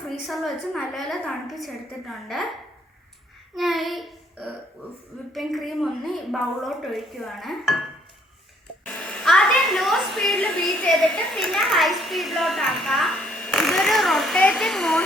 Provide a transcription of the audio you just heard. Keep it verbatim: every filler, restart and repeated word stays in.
ഫ്രീസറിൽ വെച്ച് നല്ലപോലെ തണുപ്പിച്ചെടുത്തിട്ടുണ്ട്. ഞാൻ ഈ വിപ്പിംഗ് ക്രീം ഒന്ന് ബൗളിലോട്ട് ഒഴിക്കുവാണ്. ആദ്യം ലോ സ്പീഡിൽ ബീറ്റ് ചെയ്തിട്ട് പിന്നെ ഹൈ സ്പീഡിലോട്ടാക്കാം. ഇതൊരു റൊട്ടേറ്റിംഗ്.